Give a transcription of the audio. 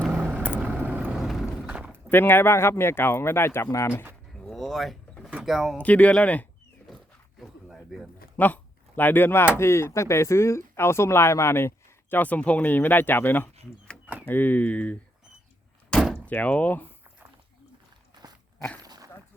เป็นไงบ้างครับเมียเก่าไม่ได้จับนาน โอ้ยคือเก่า กี่เดือนแล้วเนี่ย โอ้หลายเดือน เนาะหลายเดือนมากที่ตั้งแต่ซื้อเอาส้มลายมานี่ เจ้าสมพงษ์นี่ไม่ได้จับเลยเนาะเออแจ๋ว อ่ะ